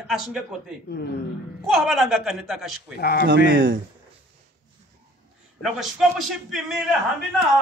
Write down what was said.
A swi nge koteki. Ku hava la nga kanetaka Xikwembu. Amen. Loko Xikwembu xi pimile hambi na.